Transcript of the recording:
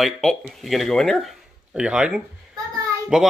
Oh, you gonna go in there? Are you hiding? Bye-bye. Bye-bye.